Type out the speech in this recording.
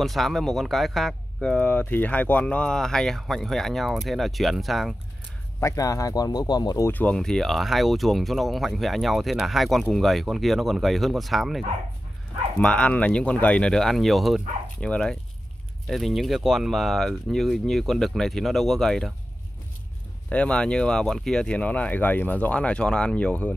Con xám với một con cái khác thì hai con nó hay hoạnh hoẹ nhau, thế là chuyển sang tách ra hai con, mỗi con một ô chuồng, thì ở hai ô chuồng chúng nó cũng hoạnh hoẹ nhau, thế là hai con cùng gầy, con kia nó còn gầy hơn con xám này. Mà ăn là những con gầy này được ăn nhiều hơn. Nhưng mà đấy, thế thì những cái con mà như con đực này thì nó đâu có gầy đâu. Thế mà như mà bọn kia thì nó lại gầy mà rõ là cho nó ăn nhiều hơn.